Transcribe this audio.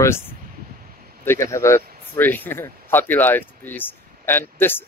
They can have a free, happy life, the bees. And this